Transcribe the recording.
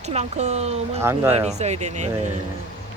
안 만큼은 공간이 가요. 있어야 되네. 네.